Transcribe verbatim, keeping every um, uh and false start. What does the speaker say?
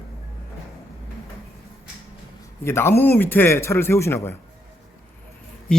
이게 나무 밑에 차를 세우시나 봐요.